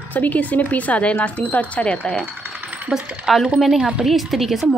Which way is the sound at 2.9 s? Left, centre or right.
Centre.